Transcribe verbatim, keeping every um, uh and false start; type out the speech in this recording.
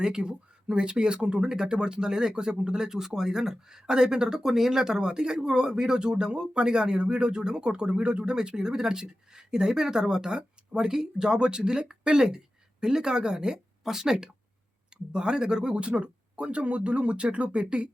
Break ఇవ్వు. నువ్వు HP చేసుకుంటూ ఉండు. నీకు గట్టి పడుతుందా లేదా, ఎక్కువ సేపు ఉంటుందా లేదా చూసుకో అది ఇది అన్నారు. అది అయిపోయిన తర్వాత కొన్ని ఏండ్ల తర్వాత ఇక వీడియో చూడడము, పని కానీయడం, వీడియో చూడడము, కొట్టుకోవడం, వీడియో చూడడం, హెచ్పీ చేయడం ఇది నడిచింది. ఇది అయిపోయిన తర్వాత వాడికి జాబ్ వచ్చింది. లైక్ పెళ్ళయింది. పెళ్లి కాగానే ఫస్ట్ నైట్ భార్య దగ్గరకు పోయి కూర్చున్నాడు. కొంచెం ముద్దులు, ముచ్చట్లు పెట్టి.